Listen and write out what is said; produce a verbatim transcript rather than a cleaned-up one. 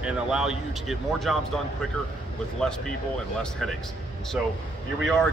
And allow you to get more jobs done quicker with less people and less headaches. And so here we are.